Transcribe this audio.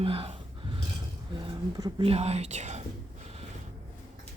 Обробляють.